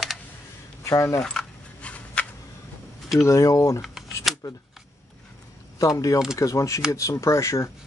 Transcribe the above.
Trying to do the old stupid thumb deal, because once you get some pressure,